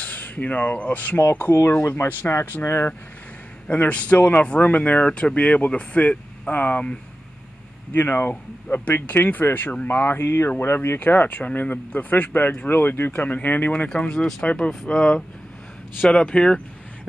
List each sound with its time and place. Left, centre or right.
0.0 s speech: left
1.5 s speech: left
1.9 s speech: left
3.6 s speech: left
7.9 s speech: left
13.8 s speech: centre